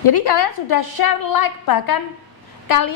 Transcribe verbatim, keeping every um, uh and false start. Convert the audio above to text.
Jadi kalian sudah share, like, bahkan kalian.